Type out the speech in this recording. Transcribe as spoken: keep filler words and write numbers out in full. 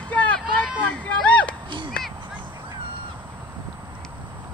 Job, fight for it, Shelby.